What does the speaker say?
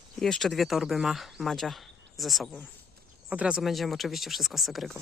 Jeszcze dwie torby ma Madzia ze sobą. Od razu będziemy oczywiście wszystko segregować.